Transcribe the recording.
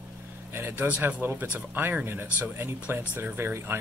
And it does have little bits of iron in it, so any plants that are very iron